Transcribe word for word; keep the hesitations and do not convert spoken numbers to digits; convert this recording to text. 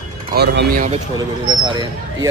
और हम यहाँ पे छोले भटूरे खा रहे हैं। ये।